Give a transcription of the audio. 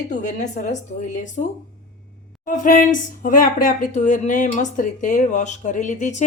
તુવેરને સરસ ધોઈ લેશું. તો ફ્રેન્ડ્સ, હવે આપણે આપણી તુવેરને મસ્ત રીતે વોશ કરી લીધી છે.